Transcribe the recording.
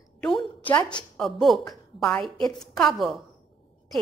Don't judge a book by its cover.